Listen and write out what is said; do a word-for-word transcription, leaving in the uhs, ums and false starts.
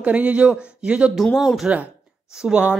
करें, ये जो ये जो धुआं उठ रहा है, सुबहान।